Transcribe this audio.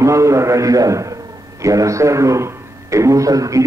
La realidad y al hacerlo hemos adquirido.